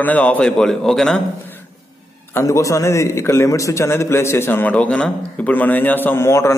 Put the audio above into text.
అనేది ఆఫ్ అయిపోవాలి. ఓకేనా? అందుకోసం అనేది ఇక్కడ లిమిట్ స్విచ్ అనేది ప్లేస్ చేసాం అనమాట. ఓకేనా? ఇప్పుడు మనం ఏం చేస్తాం, మోటార్.